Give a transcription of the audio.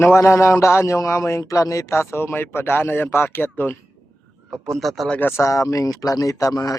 Ginawa na ng daan yung aming planeta, so may padaan na yan paakyat doon. Papunta talaga sa aming planeta, mga